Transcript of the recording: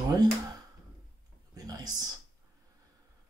It'll be nice.